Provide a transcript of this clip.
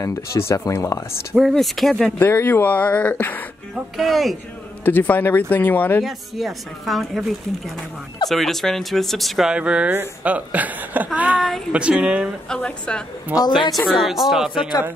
And she's definitely lost. Where is Kevin? There you are. Okay. Did you find everything you wanted? Yes, I found everything that I wanted. So we just ran into a subscriber. Oh. Hi. What's your name? Alexa. Well, thanks for stopping us.